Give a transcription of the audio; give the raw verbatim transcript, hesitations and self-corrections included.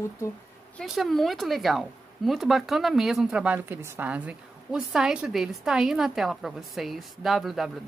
Gente, é muito legal, muito bacana mesmo o trabalho que eles fazem. O site deles está aí na tela para vocês, w w